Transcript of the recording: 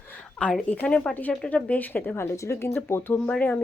আর এখানে পাটিসাপটাটা বেশ খেতে ভালো ছিল, কিন্তু প্রথমবারে আমি।